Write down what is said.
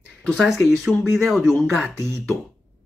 Tú sabes que yo hice un video de un gatito.